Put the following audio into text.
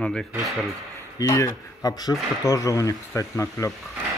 Надо их высверлить. И обшивка тоже у них, кстати, на клепках.